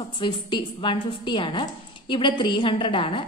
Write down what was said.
150 ആണ്, ഇവിടെ 300 ആണ്.